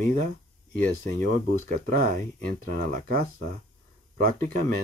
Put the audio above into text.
Y el señor Buscatrae entran a la casa, prácticamente.